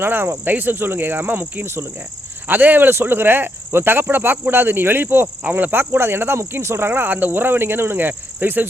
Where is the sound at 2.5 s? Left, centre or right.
Right.